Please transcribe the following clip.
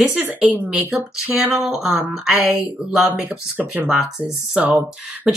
This is a makeup channel. I love makeup subscription boxes. So